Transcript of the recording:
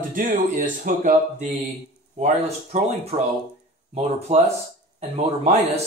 To do is hook up the wireless TrollingPro motor plus and motor minus.